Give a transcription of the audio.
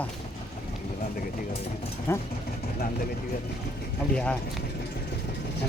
இங்கெல்லாம் அந்த கட்சிக்காரங்க. ஆ? எல்லாம் அந்த கட்சிக்காரங்க. அப்படியா?